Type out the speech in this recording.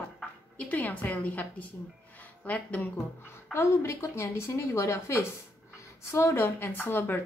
Itu yang saya lihat di sini. Let them go. Lalu berikutnya di sini juga ada fish. Slow down and celebrate.